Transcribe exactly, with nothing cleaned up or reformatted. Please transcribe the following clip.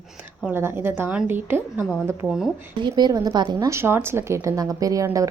அவ்வளோதான். இதை தாண்டிட்டு நம்ம வந்து போகணும். நிறைய பேர் வந்து பார்த்திங்கன்னா ஷார்ட்ஸில் கேட்டிருந்தாங்க பெரியாண்டவர்.